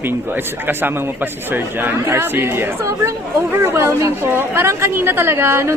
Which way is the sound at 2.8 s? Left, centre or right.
Right.